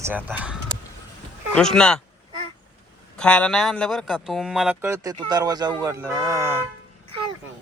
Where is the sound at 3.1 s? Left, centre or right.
Centre.